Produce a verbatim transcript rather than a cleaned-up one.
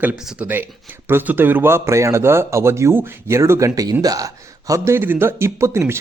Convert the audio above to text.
ಕಲ್ಪಿಸುತ್ತದೆ. ಪ್ರಸ್ತುತವಿರುವ ಪ್ರಯಾಣದ ಅವಧಿಯು ಎರಡು ಗಂಟೆಯಿಂದ ಹದಿನೈದರಿಂದ ಇಪ್ಪತ್ತು ನಿಮಿಷ.